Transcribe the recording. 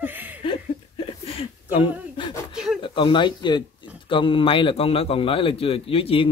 Con nói, con may là con nói, còn nói là chuối chiên.